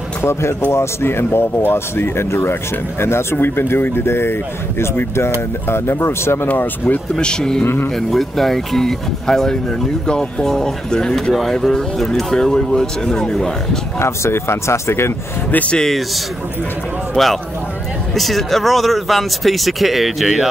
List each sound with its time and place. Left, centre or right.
0.2 s speech: left
6.5 s speech: left
7.2 s speech: centre
7.6 s speech: left
8.1 s speech: centre
13.9 s speech: left
15.5 s speech: left
17.1 s speech: centre